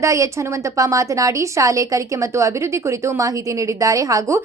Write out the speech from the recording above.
H Hanumanthappa ಮಾತನಾಡಿ, ಶಾಲೆ ಕಲಿಕೆ ಮತ್ತು ಅಭಿವೃದ್ಧಿ ಕುರಿತು ಮಾಹಿತಿ ನೀಡಿದ್ದಾರೆ ಹಾಗೂ.